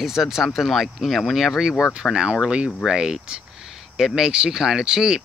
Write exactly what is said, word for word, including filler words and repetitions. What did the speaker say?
He said something like, you know, whenever you work for an hourly rate, it makes you kind of cheap.